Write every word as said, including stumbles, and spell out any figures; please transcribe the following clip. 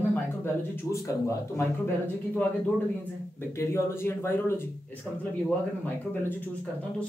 मैं microbiology choose करूंगा तो माइक्रोबायोलॉजी की तो आगे दो डिवीजन हैं, bacteriology and virology. इसका मतलब ये हुआ अगर मैं माइक्रोबायोलॉजी चूज करता हूं तो।